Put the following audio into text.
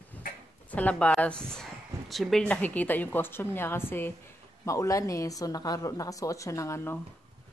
Sa labas. Siyempre nakikita yung costume niya kasi maulan eh. So nakasuot siya ng ano.